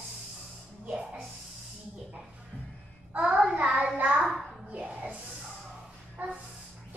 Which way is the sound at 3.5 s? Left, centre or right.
Right.